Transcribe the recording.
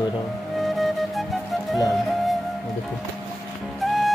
लाल, देखो।